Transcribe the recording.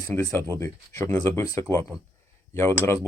80 води, щоб не забився клапан. Я один раз.